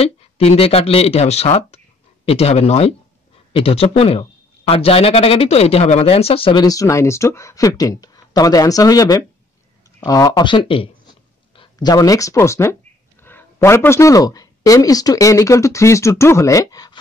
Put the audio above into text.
3 দিয়ে কাটলে এটি হবে 7, এটি হবে 9, এটি হচ্ছে 15। আর যায় না কাটাকাটি, তো এটি হবে আমাদের অ্যান্সার 7:9:15। তো আমাদের অ্যান্সার হয়ে যাবে অপশন এ। যাব নেক্সট প্রশ্নে। পরের প্রশ্ন হলো m is to n equal to 3:2 হলে।